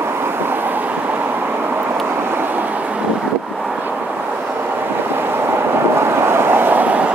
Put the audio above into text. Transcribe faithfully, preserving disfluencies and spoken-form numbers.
(no speech)